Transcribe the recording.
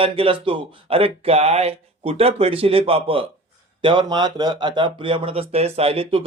केलास तू, अरे काय कुठं फेडशील हे पाप? त्यावर मात्र आता प्रिया म्हणत असते, सायली तू.